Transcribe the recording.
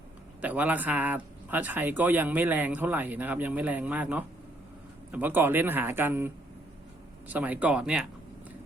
แต่ว่าราคาพระชัยก็ยังไม่แรงเท่าไหร่นะครับ ยังไม่แรงมากเนาะ แต่ว่าก่อนเล่นหากัน สมัยก่อนเนี่ย